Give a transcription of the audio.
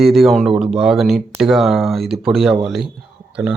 ఇదిగా ఉండకూడదు, బాగా నీట్గా ఇది పొడి అవ్వాలి, ఓకేనా.